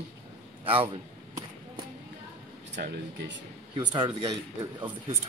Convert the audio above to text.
Alvin. He's tired of the gay shit. He was tired of the guy of his.